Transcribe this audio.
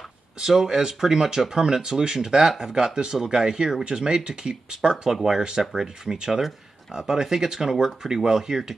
So as pretty much a permanent solution to that, I've got this little guy here, which is made to keep spark plug wires separated from each other, but I think it's going to work pretty well here to